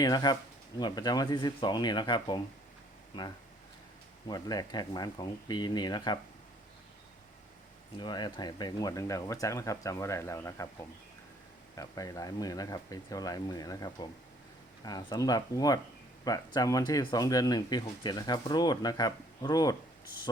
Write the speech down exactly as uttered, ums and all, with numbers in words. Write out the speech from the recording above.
นี่นะครับงวดประจำวันที่ สิบสอง นี่นะครับผม นะ งวดแรกแหกหมานของปีนี้นะครับ หรือว่าแอดไถ่ไปงวดหนึ่งแล้วว่าจักนะครับจำว่าได้แล้วนะครับ ผม กลับไปหลายมือนะครับ ไปเที่ยวหลายมือนะครับผม อ่าสำหรับงวดประจำวันที่ สอง เดือน หนึ่ง ปี หกเจ็ด นะครับ รูดนะครับ รูด